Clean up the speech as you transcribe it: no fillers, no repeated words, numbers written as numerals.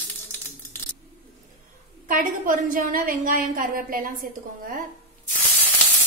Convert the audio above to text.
கடுகு பொரிஞ்சோன்னா வெங்காயம் கருவேப்பிலை எல்லாம் சேர்த்துக்கோங்க.